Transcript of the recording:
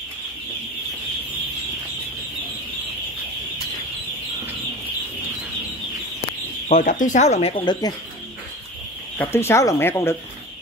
Rồi cặp thứ sáu là mẹ con đực nha. Cặp thứ sáu là mẹ con đực.